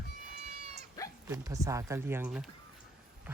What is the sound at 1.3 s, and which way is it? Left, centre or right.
Speech, centre.